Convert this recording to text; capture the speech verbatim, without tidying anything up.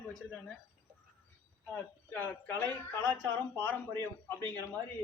வச்சுருக்காங்க. கலை, கலாச்சாரம், பாரம்பரியம் அப்படிங்கிற மாதிரி.